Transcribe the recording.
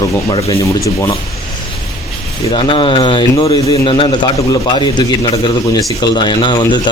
இருக்கும் மழை பெஞ்சு முடிச்சு போனால். இது ஆனால் இன்னொரு இது என்னென்னா, இந்த காட்டுக்குள்ளே பாரியை தூக்கிட்டு நடக்கிறது கொஞ்சம் சிக்கல் தான். ஏன்னா வந்து.